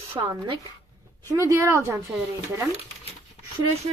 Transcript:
Şu anlık. Şimdi diğer alacağım şeylere geçelim. Şuraya şöyle.